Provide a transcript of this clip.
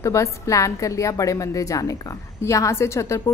तो बस प्लान कर लिया बड़े मंदिर जाने का। यहाँ से छतरपुर।